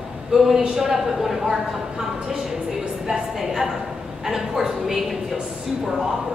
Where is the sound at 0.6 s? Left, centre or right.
Right.